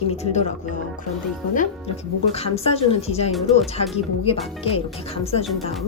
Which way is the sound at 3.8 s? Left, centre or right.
Centre.